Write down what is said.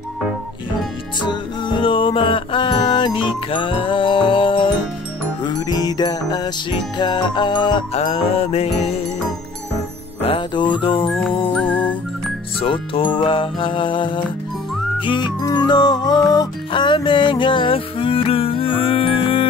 いつの間にか降り出した雨、窓の外は銀の雨が降る。